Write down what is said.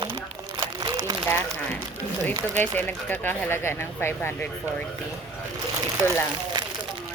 Tindahan. So ito guys ay nagkakahalaga ng 540. Ito lang.